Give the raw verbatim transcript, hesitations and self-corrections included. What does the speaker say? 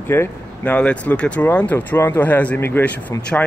Okay, now let's look at Toronto. Toronto has immigration from China.